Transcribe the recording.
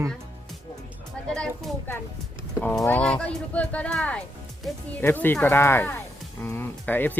มันจะได้คู่กัน อ๋อ ไว้ไงก็ยูทูบเบอร์ก็ได้ FC FC ก็ได้ แต่ FC